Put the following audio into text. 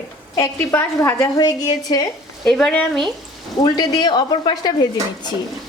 একটি পাশ ভাজা হয়ে গিয়েছে, এবারে আমি উল্টে দিয়ে অপর পাশটা ভেজে নিচ্ছি।